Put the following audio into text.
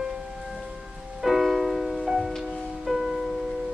(no speech)